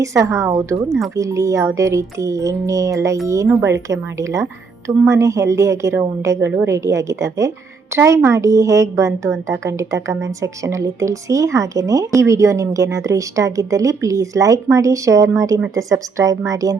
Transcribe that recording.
ಸಹ ಹೌದು, ನಾವಿಲ್ಲಿ ಯಾವುದೇ ರೀತಿ ಎಣ್ಣೆ ಎಲ್ಲ ಏನೂ ಬಳಕೆ ಮಾಡಿಲ್ಲ. ತುಂಬಾ ಹೆಲ್ದಿಯಾಗಿರೋ ಉಂಡೆಗಳು ರೆಡಿಯಾಗಿದ್ದಾವೆ. ಟ್ರೈ ಮಾಡಿ ಹೇಗೆ ಬಂತು ಅಂತ ಖಂಡಿತ ಕಮೆಂಟ್ ಸೆಕ್ಷನಲ್ಲಿ ತಿಳಿಸಿ. ಹಾಗೆಯೇ ಈ ವಿಡಿಯೋ ನಿಮ್ಗೇನಾದರೂ ಇಷ್ಟ ಆಗಿದ್ದಲ್ಲಿ ಪ್ಲೀಸ್ ಲೈಕ್ ಮಾಡಿ, ಶೇರ್ ಮಾಡಿ ಮತ್ತು ಸಬ್ಸ್ಕ್ರೈಬ್ ಮಾಡಿ.